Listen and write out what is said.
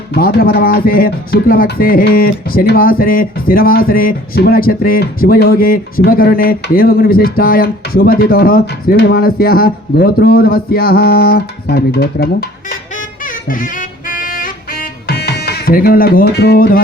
భాద్రపదమాసే శుక్లపక్షే శనివాసరే స్థిరవాసరే శుభనక్షత్రే శుభయోగే శుభకరుణే ఏవం గుణ విశిష్టాయం శుభతిథో శ్రీమానస్య గోత్రోద్భవస్య. Sir మీ గోత్రము? శ్రీకరుల గోత్రోద్భవ.